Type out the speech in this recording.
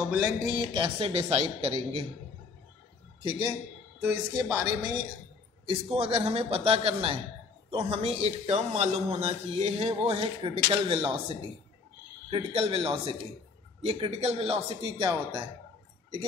Turbulent है ये कैसे डिसाइड करेंगे, ठीक है। तो इसके बारे में इसको अगर हमें पता करना है तो हमें एक टर्म मालूम होना चाहिए है, वो है critical velocity. Critical velocity, ये क्रिटिकल वेलोसिटी क्या होता है? देखिए।